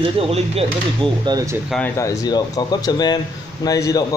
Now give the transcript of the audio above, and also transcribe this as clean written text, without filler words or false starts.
Giới thiệu các linh kiện, các dịch vụ đang được triển khai tại di động cao cấp.vn. Hôm nay di động.